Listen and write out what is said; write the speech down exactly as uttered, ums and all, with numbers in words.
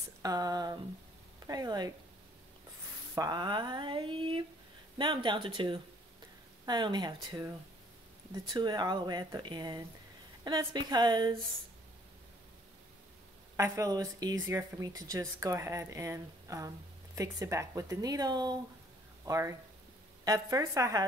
Um, probably like five. Now I'm down to two. I only have two. The two are all the way at the end. And that's because I feel it was easier for me to just go ahead and um, fix it back with the needle. Or at first I had